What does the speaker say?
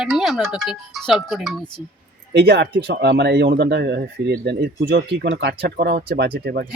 নিয়ে আমরা ওটাকে সলভ করে নিয়েছি। এই যে আর্থিক মানে এই অনুদানটা ফিরিয়ে দেন, এই পুজো কি কোনো কাটছাট করা হচ্ছে বাজেটে বা?